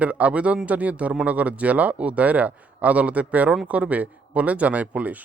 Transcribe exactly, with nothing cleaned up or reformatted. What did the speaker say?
আবেদন জানিয়ে ধর্মনগর জেলা ও দায়রা আদালতে প্রেরণ করবে বলে জানায় পুলিশ।